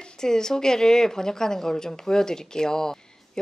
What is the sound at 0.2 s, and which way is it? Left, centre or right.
A woman's voice, left.